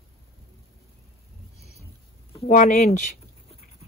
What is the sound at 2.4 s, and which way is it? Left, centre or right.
Speech, left.